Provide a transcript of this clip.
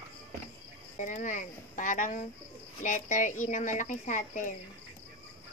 Ito naman, parang letter E na malaki sa atin.